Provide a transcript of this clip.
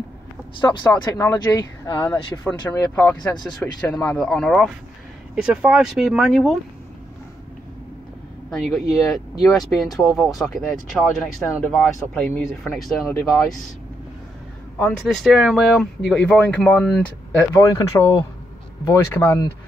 Stop-start technology, and that's your front and rear parking sensors, switch, turn them either on or off. It's a 5-speed manual. And you've got your USB and 12 volt socket there to charge an external device or play music for an external device. Onto the steering wheel, you've got your volume command, volume control, voice command,